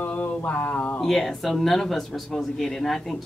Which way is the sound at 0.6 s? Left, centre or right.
Left.